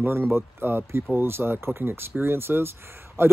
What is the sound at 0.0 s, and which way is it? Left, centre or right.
A man's voice, right.